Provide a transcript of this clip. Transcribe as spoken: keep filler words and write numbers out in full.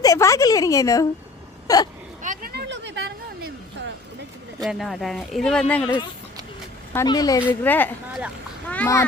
பார்க்கலையா நீங்கள் இன்னும்? என்ன மாட்டாங்க. இது வந்து எங்களோட பந்தியில் இருக்கிற.